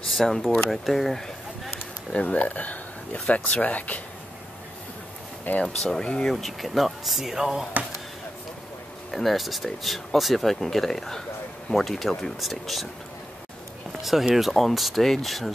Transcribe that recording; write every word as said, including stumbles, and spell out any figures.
Soundboard right there, and then the, the effects rack, amps over here, which you cannot see at all. And there's the stage. I'll see if I can get a uh, more detailed view of the stage soon. So here's on stage. There's